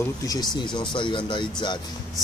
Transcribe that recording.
Tutti i cestini sono stati vandalizzati.